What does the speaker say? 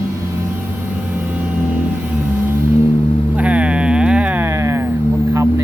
แหม คนขับน